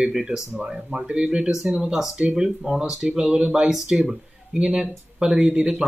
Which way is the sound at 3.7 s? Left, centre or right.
Centre.